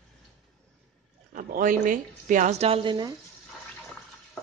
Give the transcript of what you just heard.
अब ऑयल में प्याज डाल देना है।